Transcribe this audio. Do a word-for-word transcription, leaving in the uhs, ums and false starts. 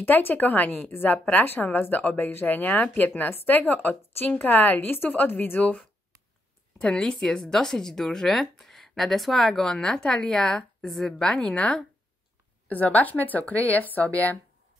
Witajcie kochani, zapraszam Was do obejrzenia piętnastego odcinka Listów od Widzów. Ten list jest dosyć duży. Nadesłała go Natalia z Banina. Zobaczmy, co kryje w sobie.